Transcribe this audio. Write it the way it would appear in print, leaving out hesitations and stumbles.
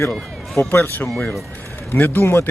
По-перше, миру. Не думати.